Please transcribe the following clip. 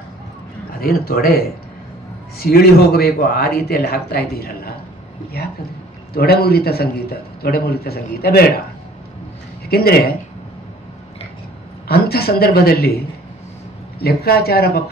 ಅದೇನು ತೊಡೆ ಸೀಳಿ ಹೋಗಬೇಕು ಆ ರೀತಿಯಲ್ಲಿ ಹಾಕ್ತಾ ಇದ್ದೀರಲ್ಲ, ಯಾಕದು? ತೊಡೆಮುರಿತ ಸಂಗೀತ, ಅದು ತೊಡೆಮುರಿತ ಸಂಗೀತ ಬೇಡ. ಯಾಕೆಂದರೆ ಅಂಥ ಸಂದರ್ಭದಲ್ಲಿ ಲೆಕ್ಕಾಚಾರ.